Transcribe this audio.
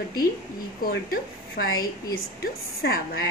13 equal to 5 is to 7.